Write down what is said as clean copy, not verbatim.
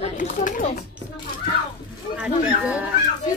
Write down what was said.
Ada.